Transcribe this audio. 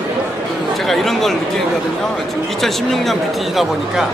제가 이런 걸 느끼거든요. 지금 2016년 빈티지다 보니까.